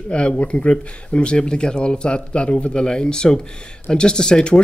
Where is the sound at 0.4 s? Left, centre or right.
Left.